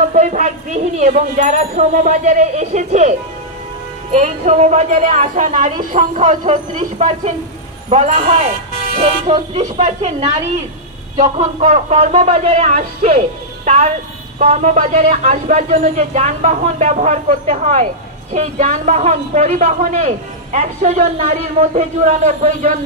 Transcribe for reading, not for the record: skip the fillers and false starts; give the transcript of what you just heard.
90 ভাগ গৃহিণী এবং যারা শ্রমবাজারে এসেছে, এই শ্রমবাজারে আসা নারীর সংখ্যাও 36% বলা হয়। সেই 36% নারী যখন কর্মবাজারে আসছে, তার কর্মবাজারে আসবার জন্য যে যানবাহন ব্যবহার করতে হয়, সেই যানবাহন পরিবহনে 100 জন নারীর মধ্যে 94 জন।